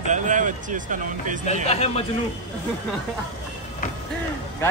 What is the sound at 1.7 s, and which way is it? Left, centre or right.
Speech, left.